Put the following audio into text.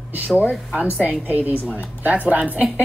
Short, I'm saying pay these women. That's what I'm saying.